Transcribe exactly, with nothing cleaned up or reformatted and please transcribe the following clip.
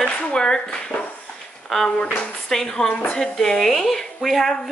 To work. Um, we're gonna stay home today. We have